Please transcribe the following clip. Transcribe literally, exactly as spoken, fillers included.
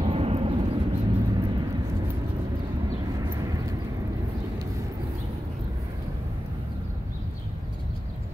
(no speech)